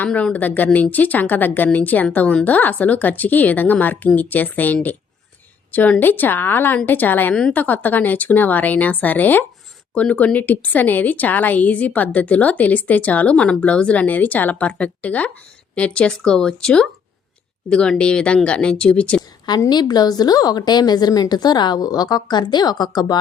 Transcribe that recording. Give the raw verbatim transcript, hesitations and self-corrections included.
Arm round దగ్గర నుంచి చంక దగ్గర నుంచి ఎంత ఉందో అసలు ఖర్చుకి ఈ విధంగా మార్కింగ్ ఇచ్చేసేయండి. చూడండి, చాలా అంటే చాలా ఎంత కొత్తగా నేర్చుకునే వారైనా సరే కొన్ని కొన్ని టిప్స్ అనేది చాలా ఈజీ పద్ధతిలో తెలిస్తే చాలు, మనం బ్లౌజులు అనేది చాలా పర్ఫెక్ట్గా నేర్చేసుకోవచ్చు. ఇదిగోండి, ఈ విధంగా నేను చూపించిన అన్ని బ్లౌజులు ఒకటే మెజర్మెంట్తో రావు, ఒక్కొక్కరిది ఒక్కొక్క.